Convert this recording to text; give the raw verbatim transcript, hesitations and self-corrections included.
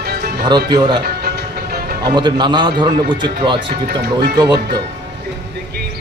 ভারতীয়রা, আমাদের নানা ধরনের বৈচিত্র্য আছে, কিন্তু আমরা ঐক্যবদ্ধ।